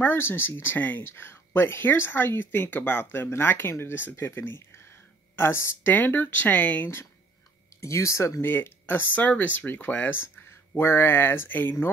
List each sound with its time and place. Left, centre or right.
0.0 s speech: left
7.8 s speech: left